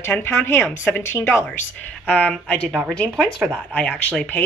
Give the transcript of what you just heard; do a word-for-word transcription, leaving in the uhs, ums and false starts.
ten pound ham, seventeen dollars. Um, I did not redeem points for that. I actually paid.